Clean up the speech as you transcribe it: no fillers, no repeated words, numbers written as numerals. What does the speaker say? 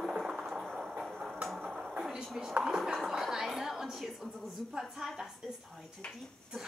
Fühle ich mich nicht mehr so alleine. Und hier ist unsere Superzahl. Das ist heute die 3.